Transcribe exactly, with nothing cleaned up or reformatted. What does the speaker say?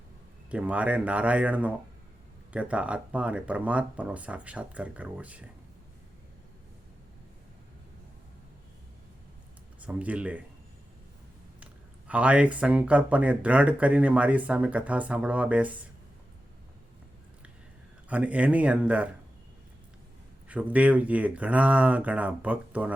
કે મારે નારાયણનો કહેતા આત્મા અને પરમાત્માનો સાક્ષાત્કાર કરવો છે. સમજી લે, આ એક સંકલ્પને દ્રઢ કરીને મારી સામે કથા સાંભળવા બેસ. અને એની અંદર સુખદેવજીએ ઘણા ઘણા ભક્તોના